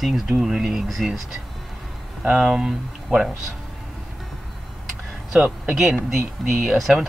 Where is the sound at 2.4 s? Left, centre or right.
Centre.